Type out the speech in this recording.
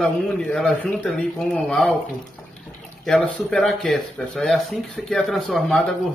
Ela une, ela junta ali com o álcool, ela superaquece, pessoal. É assim que isso aqui é transformada a gordura.